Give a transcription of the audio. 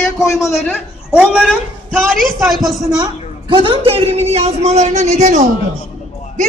Koymaları onların tarih sayfasına kadın devrimini yazmalarına neden oldu. Ve